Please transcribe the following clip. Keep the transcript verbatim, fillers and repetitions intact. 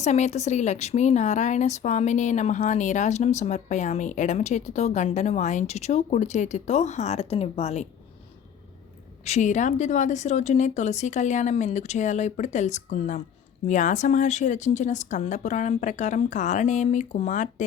సమేత శ్రీ లక్ష్మీ నారాయణ స్వామినే నమః నీరాజనం సమర్పయామి. ఎడమ చేతితో గంటను వాయించుచు కుడి చేతితో హారతినివ్వాలి. క్షీరాబ్ది ద్వాదశి రోజునే తులసి కళ్యాణం ఎందుకు చేయాలో ఇప్పుడు తెలుసుకుందాం. వ్యాస మహర్షి రచించిన స్కంద పురాణం ప్రకారం కాలనేమి కుమార్తె.